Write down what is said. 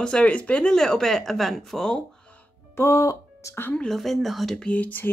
So it's been a little bit eventful, but I'm loving the Huda Beauty.